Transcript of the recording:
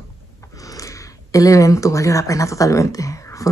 El evento valió la pena totalmente.